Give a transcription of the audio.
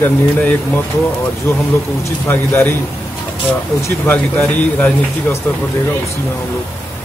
का निर्णय एक मत हो और जो हम लोग को उचित भागीदारी राजनीतिक स्तर पर देगा, उसी में हम लोग।